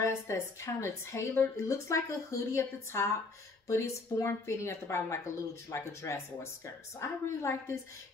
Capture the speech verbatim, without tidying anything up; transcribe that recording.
Dress that's kind of tailored. It looks like a hoodie at the top, but it's form-fitting at the bottom, like a little, like a dress or a skirt. So I really like this.